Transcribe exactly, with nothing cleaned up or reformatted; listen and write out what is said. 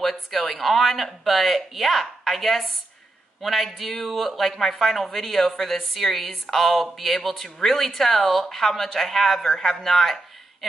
What's going on. But yeah, I guess when I do like my final video for this series, I'll be able to really tell how much I have or have not.